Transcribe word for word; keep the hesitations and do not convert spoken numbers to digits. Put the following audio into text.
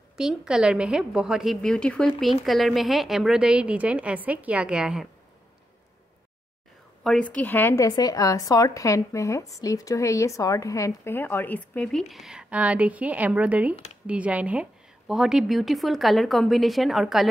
Pink colour में है, बहुत ही beautiful pink colour में है। एम्ब्रॉयडरी डिजाइन ऐसे किया गया है और इसकी हैंड ऐसे शॉर्ट हैंड में है। स्लीव जो है ये शॉर्ट हैंड पे है और इसमें भी देखिए एम्ब्रॉयडरी डिजाइन है। बहुत ही beautiful colour combination और कलर।